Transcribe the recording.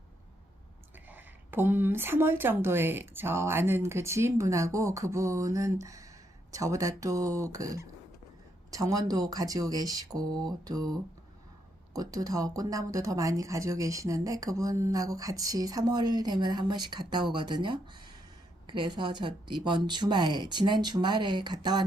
봄 3월 정도에 저 아는 그 지인분하고, 그분은 저보다 또 그 정원도 가지고 계시고 또 꽃나무도 더 많이 가지고 계시는데, 그분하고 같이 3월 되면 한 번씩 갔다 오거든요. 그래서 저 이번 주말, 지난 주말에 갔다